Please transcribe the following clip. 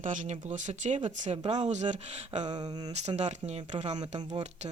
Навантаження було суттєве, це браузер, стандартні програми там Word,